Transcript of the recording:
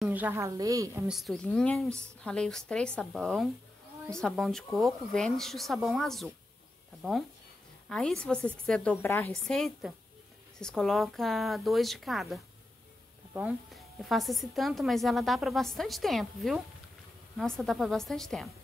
Já ralei a misturinha, ralei os três sabão, o sabão de coco, Vanish e o sabão azul, tá bom? Aí, se vocês quiserem dobrar a receita, vocês colocam dois de cada, tá bom? Eu faço esse tanto, mas ela dá pra bastante tempo, viu? Nossa, dá pra bastante tempo.